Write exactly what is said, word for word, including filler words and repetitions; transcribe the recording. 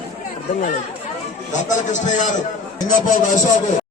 అర్థం కాలేదు. దత్తల కృష్ణయ్య గారు, సింగపూర్ అశోక్.